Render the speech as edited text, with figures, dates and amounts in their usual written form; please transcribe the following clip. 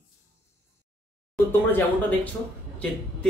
তো তোমরা যেমনটা দেখছো যে